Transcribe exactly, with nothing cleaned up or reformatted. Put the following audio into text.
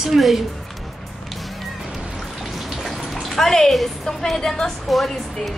Isso mesmo. Olha eles, estão perdendo as cores deles.